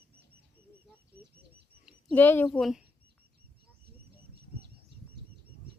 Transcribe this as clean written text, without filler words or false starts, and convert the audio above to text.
เด้อยู่พุ่น